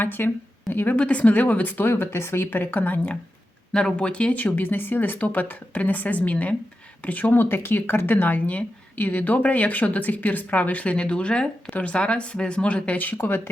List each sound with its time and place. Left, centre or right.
0.0 s speech: left
3.7 s speech: centre; by 7.4 s left
7.4 s speech: left
13.1 s speech: left